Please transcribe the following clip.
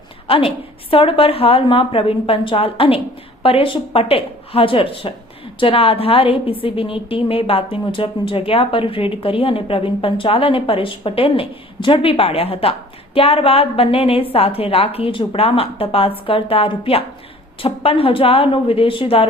અને સ્થળ પર હાલમાં પ્રવીણ પંચાલ અને પરેશ પટેલ હાજર છે. જેના આધારે પીસીબીની ટીમે બાતમી મુજબની જગ્યા પર રેડ કરી અને પ્રવીણ પંચાલ અને પરેશ પટેલને ઝડપી પાડ્યા હતા. ત્યારબાદ બંનેને સાથે રાખી ઝૂંપડામાં તપાસ કરતા રૂપિયા 56,000નો વિદેશી દારૂ.